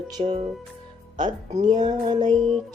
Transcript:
च अज्ञानै।